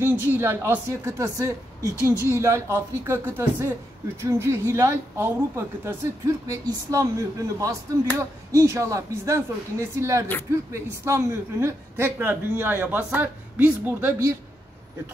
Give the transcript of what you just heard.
Birinci hilal Asya kıtası, ikinci hilal Afrika kıtası, üçüncü hilal Avrupa kıtası. Türk ve İslam mührünü bastım diyor. İnşallah bizden sonraki nesiller de Türk ve İslam mührünü tekrar dünyaya basar. Biz burada bir